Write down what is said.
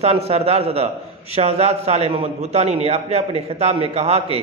सरदारज़ादा शहजाद सालेह मोहम्मद भूतानी ने अपने अपने खिताब में कहा कि।